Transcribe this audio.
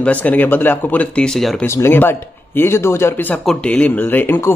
Invest करने के बदले आपको पूरे 30,000 रुपीज मिलेंगे। बट ये जो 2000 रुपीज आपको डेली मिल रहे हैं, इनको